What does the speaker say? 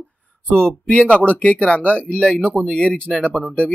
So Priyanka கூட கேட்குறாங்க, இல்லை இன்னும் கொஞ்சம் ஏறிச்சுன்னா என்ன பண்ணுன்ட்டு.